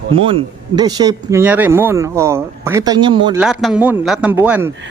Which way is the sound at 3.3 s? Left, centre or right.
Centre.